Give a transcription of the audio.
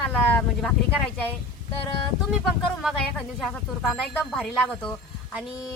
मला म्हणजे भाकरी करायची आहे, तर तुम्ही पण करून बघा एखाद्या दिवशी असा चूर कांदा, एकदम भारी लागतो. आणि.